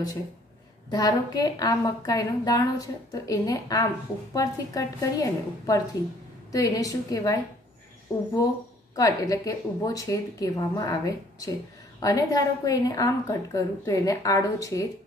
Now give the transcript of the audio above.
છે. ધારો કે આ મકાઈનો દાણો છે, તો એને આમ ઉપરથી કટ કરીએ ને ઉપરથી, તો એને શું કહેવાય? ઊભો કટ, એટલે કે ઊભો છેદ કહેવામાં આવે છે. અને ધારો કે એને આમ કટ કરું તો એને આડો છેદ.